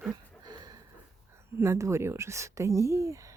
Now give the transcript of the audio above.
На дворі вже сутеніє.